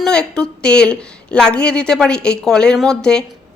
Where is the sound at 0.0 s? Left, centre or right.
Centre.